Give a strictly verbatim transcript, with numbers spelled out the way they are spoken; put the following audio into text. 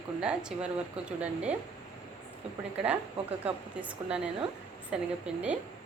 చివరి వరకు చూడండి. ఇప్పుడు ఇక్కడ ఒక కప్పు తీసుకున్నా నేను శనగపిండి.